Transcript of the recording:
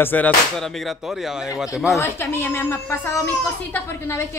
Ser asesora migratoria de Guatemala. No, es que a mí ya me han pasado mis cositas porque una vez que